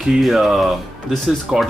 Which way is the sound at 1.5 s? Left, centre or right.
Right.